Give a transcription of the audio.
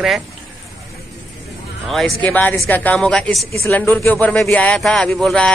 रहे हैं। और इसके बाद इसका काम होगा। इस लंडूर के ऊपर में भी आया था, अभी बोल रहा है।